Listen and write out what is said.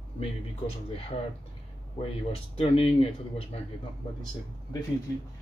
Maybe because of the hard way it was turning, I thought it was magnet, no, but it's definitely